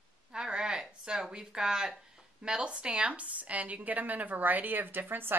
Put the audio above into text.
All right, so we've got metal stamps, and you can get them in a variety of different sizes.